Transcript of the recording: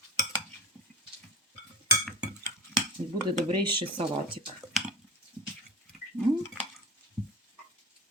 І буде добрейший салатик.